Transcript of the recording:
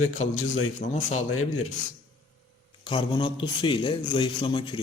Ve kalıcı zayıflama sağlayabiliriz. Karbonatlı su ile zayıflama kürü.